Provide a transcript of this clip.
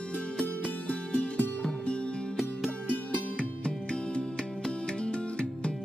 (no speech)